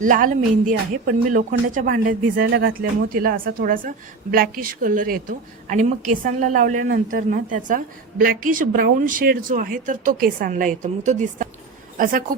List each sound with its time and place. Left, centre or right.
0.0 s a woman's voice: right